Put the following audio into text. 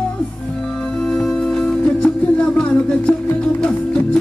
Que choque la mano, que choque con paz, que choque.